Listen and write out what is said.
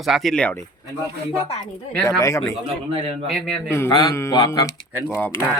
สาธิตแล้วนี่ แม่นบ่พอดีบ่ ป่านี่ด้วย แบบไหนครับนี่ กรอบนอกนุ่มในเลยแม่นบ่ แม่นแม่นแม่น ครับกรอบครับ กรอบนอก